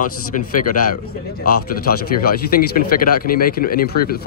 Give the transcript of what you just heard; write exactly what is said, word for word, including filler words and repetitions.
Francis has been figured out after the Tyson Fury fight. Do you think he's been figured out? Can he make an, an improvement?